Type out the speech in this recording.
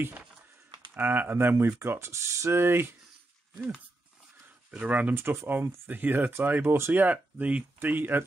And then we've got C. Yeah. Bit of random stuff on the table. So yeah, the D.